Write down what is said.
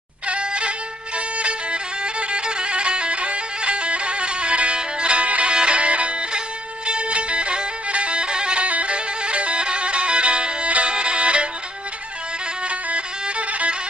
(no speech)